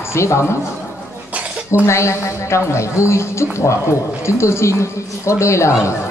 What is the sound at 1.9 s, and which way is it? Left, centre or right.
A woman's voice, left.